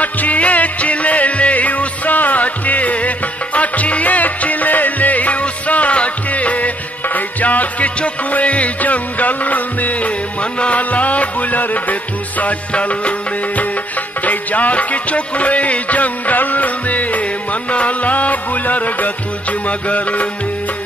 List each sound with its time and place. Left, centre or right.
0.0 s music: left
14.2 s music: left